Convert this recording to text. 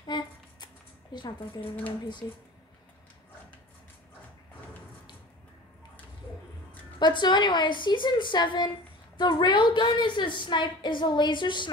He's not that good of an NPC. But so anyway, Season 7, the railgun is a laser sniper.